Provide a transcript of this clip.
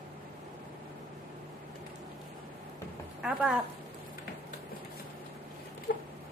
อ้าปาก